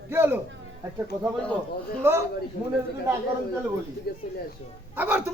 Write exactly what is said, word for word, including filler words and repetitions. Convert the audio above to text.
কি হলো? একটা কথা বলবো? বলো। মনে যদি না করেন তাহলে বলি। আবার।